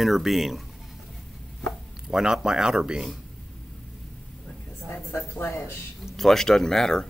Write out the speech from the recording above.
Inner being. Why not my outer being? Because that's the flesh. Flesh doesn't matter.